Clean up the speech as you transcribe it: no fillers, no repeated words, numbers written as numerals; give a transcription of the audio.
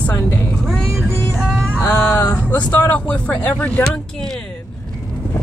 Sunday. Let's start off with Forever Duncan.